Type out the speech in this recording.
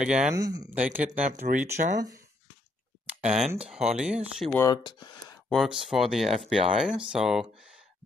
Again, they kidnapped Reacher and Holly. She works for the FBI, so.